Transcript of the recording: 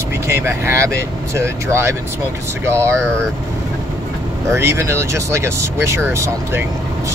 Became a habit to drive and smoke a cigar or even just like a swisher or something.